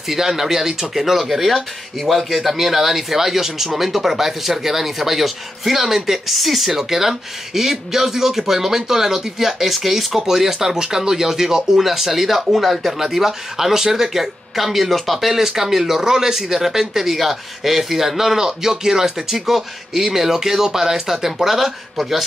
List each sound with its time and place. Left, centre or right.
0.1 s speech: centre